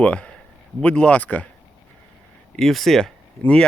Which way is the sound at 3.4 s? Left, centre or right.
Centre.